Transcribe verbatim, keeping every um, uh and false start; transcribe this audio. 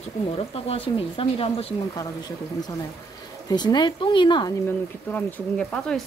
조금 어렵다고 하시면 이, 삼 일에 한 번씩만 갈아주셔도 괜찮아요. 대신에 똥이나 아니면 귀뚜라미 죽은 게 빠져있으면